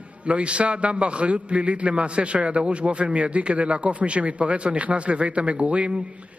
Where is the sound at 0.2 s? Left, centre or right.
Right.